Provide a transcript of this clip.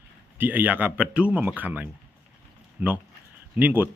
ဒီအရာက ဘယ်သူမှ မခံနိုင်ဘူးနော်။ နင့်ကို